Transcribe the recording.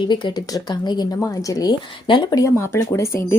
கேட்டுட்டு இருக்காங்க. என்னம்மா அஞ்சலி, நல்லபடியாக மாப்பிள்ளை கூட சேர்ந்து